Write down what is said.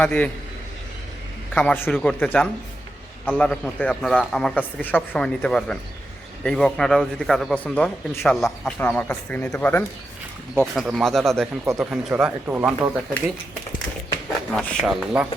দিয়ে খামার শুরু করতে চান, আল্লাহর রহমতে আপনারা আমার কাছ থেকে সব সময় নিতে পারবেন। এই বকনাটাও যদি কারোর পছন্দ হয় ইনশাল্লাহ আপনারা আমার কাছ থেকে নিতে পারেন। বকনাটার মাজাটা দেখেন কতখানি চড়া, একটু ওলানটাও দেখা দিই। মাশাআল্লাহ।